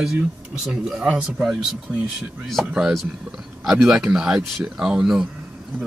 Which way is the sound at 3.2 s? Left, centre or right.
Centre.